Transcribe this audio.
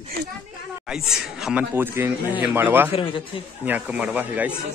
Guys हमन पहुंच गए ये मड़वा, यहाँ का मड़वा है गाइस।